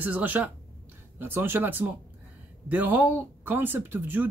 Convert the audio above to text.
This is רשע. רצון של עצמו. The whole concept of